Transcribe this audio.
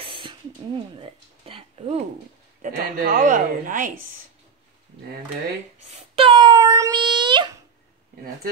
Ooh, that's a holo. Nice. And a Starmie. And that's it.